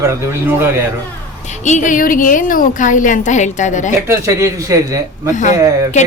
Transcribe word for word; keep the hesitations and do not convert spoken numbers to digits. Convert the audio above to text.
ಬರೋದು, ಇಲ್ಲಿ ನೋಡೋರು ಯಾರು? ಈಗ ಇವ್ರಿಗೆ ಏನು ಕಾಯಿಲೆ ಅಂತ ಹೇಳ್ತಾ ಇದ್ದಾರೆ? ಕೆಟ್ಟ ಶರೀರಕ್ಕೆ ಸೇರಿದೆ ಮತ್ತೆ. ಕೆಟ್ಟ.